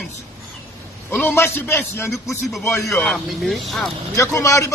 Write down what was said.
Olóhùn má ṣe Benz yẹn ní kú sí bọ̀bọ̀ yìí o. Àmín, àmín. Jẹ́ kó máa rí.